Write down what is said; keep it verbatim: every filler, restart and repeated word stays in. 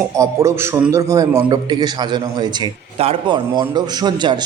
অপরূপ সুন্দরভাবে মণ্ডপটিকে সাজানো হয়েছে। তারপর মণ্ডপ সজ্জার।